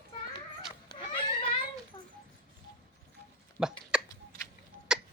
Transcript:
வா.